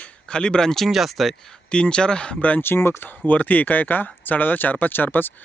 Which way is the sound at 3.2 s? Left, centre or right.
Left.